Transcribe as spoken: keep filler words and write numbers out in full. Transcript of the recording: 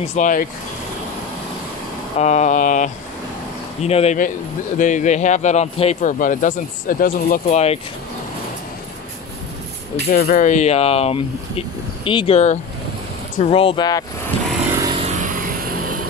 Like, uh, you know, they they they have that on paper, but it doesn't it doesn't look like they're very um, e- eager to roll back.